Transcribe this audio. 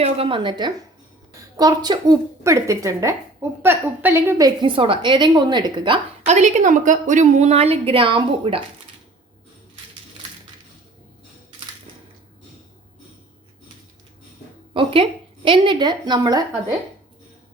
ഉപയോഗം വന്നിട്ട് കുറച്ച് ഉപ്പെടുത്തിട്ടുണ്ട്. ഉപ്പല്ലെങ്കിൽ ബേക്കിംഗ് സോഡ ഏതെങ്കിലും ഒന്ന് എടുക്കുക. അതിലേക്ക് നമുക്ക് ഒരു 3-4 ഗ്രാമ്പു ഇടാം. ഓക്കെ, എന്നിട്ട് നമ്മൾ അത്